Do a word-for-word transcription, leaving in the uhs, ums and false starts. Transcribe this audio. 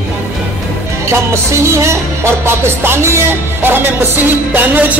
हम मसीही हैं और पाकिस्तानी हैं और हमें मसीही पैनल।